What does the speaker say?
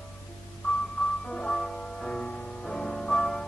(no speech)